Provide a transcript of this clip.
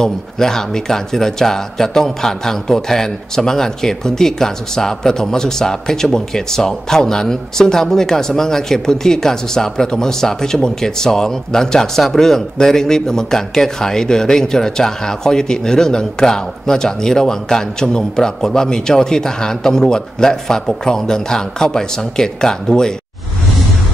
มและหากมีการเจรจาจะต้องผ่านทางตัวแทนสำนักงานเขตพื้นที่การศึกษาประถมศึกษาเพชรบูรณ์เขต 2 เท่านั้นซึ่งทางผู้อำนวยการสำนักงานเขตพื้นที่การศึกษาประถมศึกษาเพชรบูรณ์เขต 2 หลังจากทราบเรื่องได้เร่งรีบดำเนินการแก้ไขโดยเร่งเจรจาหาข้อยุติในเรื่องดังกล่าวนอกจากนี้ระหว่างการชุมนุมปรากฏว่ามีเจ้าที่ทหารตำรวจและฝ่ายปกครองเดินทางเข้าไปสังเกตการณ์ด้วย